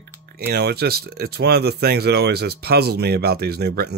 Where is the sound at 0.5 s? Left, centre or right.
Right.